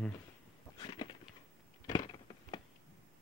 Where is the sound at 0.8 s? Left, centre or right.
Centre.